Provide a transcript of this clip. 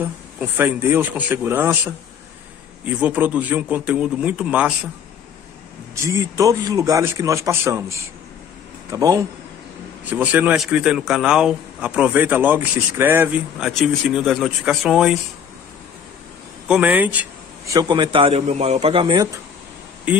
Com fé em Deus, com segurança. E vou produzir um conteúdo muito massa de todos os lugares que nós passamos. Tá bom? Se você não é inscrito aí no canal, aproveita logo e se inscreve, ative o sininho das notificações, comente, seu comentário é o meu maior pagamento. E